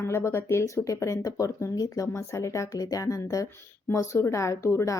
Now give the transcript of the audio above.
चांगलं बघा तेल सुटेपर्यंत परतून घेतलं, मसाले टाकले. त्यानंतर मसूर डाळ, तूर डाळ.